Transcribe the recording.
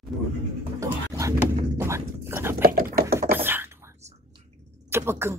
Teman, teman, ikan apa ini? Besar teman. Cepegeng.